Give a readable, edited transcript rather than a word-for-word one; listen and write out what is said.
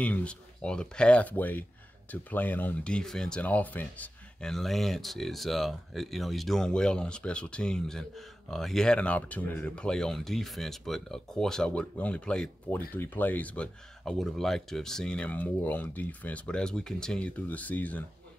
Teams are the pathway to playing on defense and offense. And Lance is, he's doing well on special teams, and he had an opportunity to play on defense, but of course we only played 43 plays, but I would have liked to have seen him more on defense. But as we continue through the season,